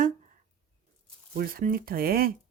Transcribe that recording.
물 3리터에.